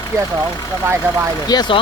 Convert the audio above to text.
เกียร์สองสบายสบายเลย เกียร์สอง